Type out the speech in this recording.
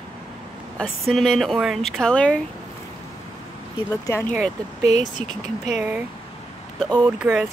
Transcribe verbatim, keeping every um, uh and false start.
A cinnamon orange color. If you look down here at the base, you can compare the old growth.